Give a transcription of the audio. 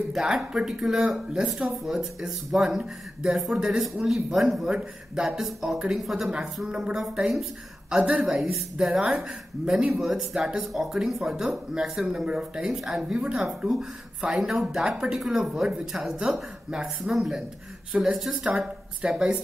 If that particular list of words is 1, therefore there is only one word that is occurring for the maximum number of times. Otherwise, there are many words that is occurring for the maximum number of times, and we would have to find out that particular word which has the maximum length. So let's just start step by step.